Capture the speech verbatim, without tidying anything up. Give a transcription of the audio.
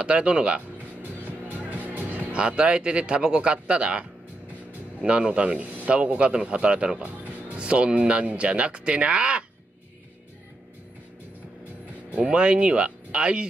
働いとんのか。働いててタバコ買っただ。何のためにタバコ買っても働いたのか。そんなんじゃなくてな。お前には愛。